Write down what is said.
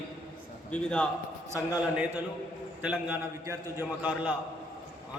వివిధ సంఘాల నేతలు, తెలంగాణ విద్యార్థి ఉద్యమకారుల.